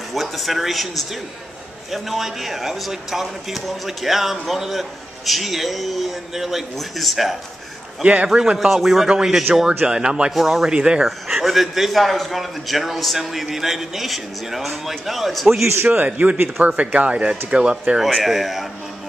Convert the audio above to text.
What the federations do. They have no idea. I was like talking to people. I was like, yeah, I'm going to the GA, and they're like, what is that? I'm like, Yeah, everyone thought we were going to Georgia, and I'm like, we're already there. Or that they thought I was going to the General Assembly of the United Nations, you know, and I'm like, no, it's Well, you should. You would be the perfect guy to go up there and speak. Yeah, I'm